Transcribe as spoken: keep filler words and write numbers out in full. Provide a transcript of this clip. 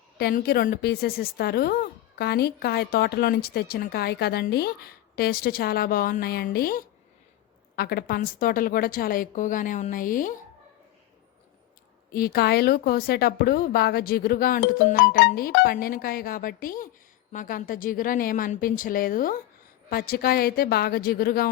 టెన్కి రెండు పీసెస్ ఇస్తారు. కానీ కాయ తోటలో నుంచి తెచ్చిన కాయ కదండి, టేస్ట్ చాలా బాగున్నాయండి. అక్కడ పనస తోటలు కూడా చాలా ఎక్కువగానే ఉన్నాయి. ఈ కాయలు కోసేటప్పుడు బాగా జిగురుగా అంటుతుందంటండి. పండిన కాయ కాబట్టి మాకు అంత జిగురు అని ఏం అనిపించలేదు. పచ్చికాయ అయితే బాగా జిగురుగా.